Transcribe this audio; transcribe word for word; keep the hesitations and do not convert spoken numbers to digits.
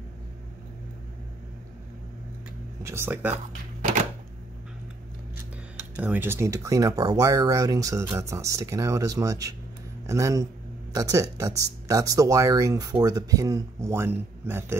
Just like that. And then we just need to clean up our wire routing so that that's not sticking out as much. And then that's it. That's, that's the wiring for the pin one method.